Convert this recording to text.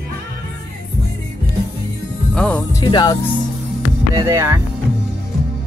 Oh, two dogs. There they are.